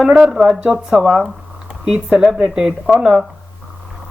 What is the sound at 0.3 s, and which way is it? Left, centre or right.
A woman's voice, centre.